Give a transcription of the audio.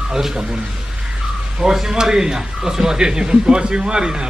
അതെടുക്കാൻ പോകുന്നുണ്ട്. കോസ്റ്റ്യൂം മാറി കഴിഞ്ഞാ? കോസ്റ്റ്യൂം മാറി.